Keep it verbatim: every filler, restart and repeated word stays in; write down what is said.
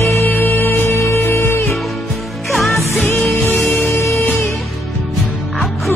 Kasih aku.